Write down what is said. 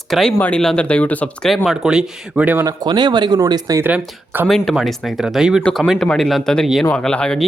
Subscribe ಮಾಡಿಲ್ಲ ಅಂದರೆ ದಯವಿಟ್ಟು ಸಬ್ಸ್ಕ್ರೈಬ್ ಮಾಡ್ಕೊಳ್ಳಿ. ವಿಡಿಯೋವನ್ನು ಕೊನೆವರೆಗೂ ನೋಡಿ ಸ್ನೇಹಿತರೆ, ಕಮೆಂಟ್ ಮಾಡಿ ಸ್ನೇಹಿತರೆ. ದಯವಿಟ್ಟು ಕಮೆಂಟ್ ಮಾಡಿಲ್ಲ ಅಂತಂದರೆ ಏನೂ ಆಗಲ್ಲ. ಹಾಗಾಗಿ.